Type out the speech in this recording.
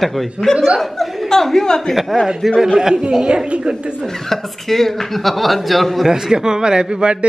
কই? দিবে না। আর কি করতেছো? আজকে মামার জন্মদিন। আজকে মামার হ্যাপি বার্থডে।